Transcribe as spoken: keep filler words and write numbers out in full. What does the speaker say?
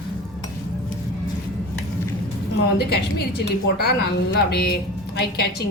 நம்ம வந்து காஷ்மீரி சில்லி போட்டால் நல்லா அப்படியே ஐ கேச்சிங்.